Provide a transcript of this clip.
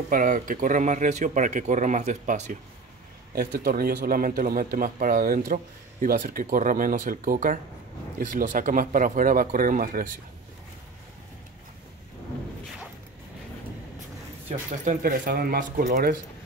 Para que corra más recio, para que corra más despacio. Este tornillo solamente lo mete más para adentro y va a hacer que corra menos el go-kart. Y si lo saca más para afuera va a correr más recio. Si usted está interesado en más colores,